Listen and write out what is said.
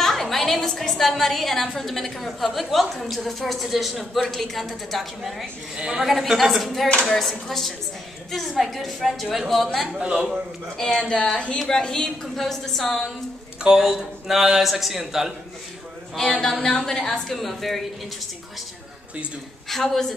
Hi, my name is Cristal Marie and I'm from Dominican Republic. Welcome to the first edition of Berklee Canta, the documentary, where we're going to be asking very embarrassing questions. This is my good friend Joel Waldman. Hello. And he composed the song called Nada es Accidental. And now I'm going to ask him a very interesting question. Please do. How was it